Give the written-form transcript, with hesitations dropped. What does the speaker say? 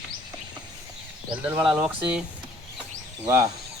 હેન્ડલવાળા લોક છે. વાહ.